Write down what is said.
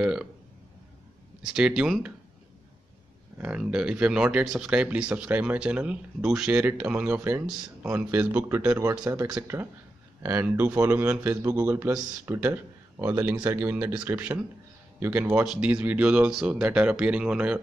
stay tuned. And if you have not yet subscribed, please subscribe my channel. Do share it among your friends on Facebook, Twitter, WhatsApp, etc. And do follow me on Facebook, Google Plus, Twitter. All the links are given in the description. You can watch these videos also that are appearing on